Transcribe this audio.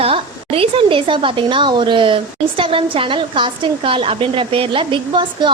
Recent டேஸாக பார்த்தீங்கன்னா ஒரு Instagram channel costing கால் அப்படின்ற பேரில் பிக் பாஸ்க்கு.